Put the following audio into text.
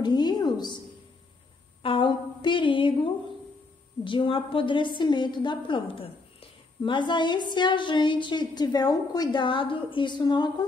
Furinhos, há um perigo de um apodrecimento da planta. Mas aí, se a gente tiver um cuidado, isso não acontece.